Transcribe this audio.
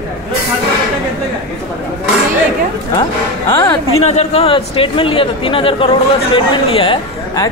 हाँ, 3000 का स्टेटमेंट लिया था, 3000 करोड़ का स्टेटमेंट लिया है।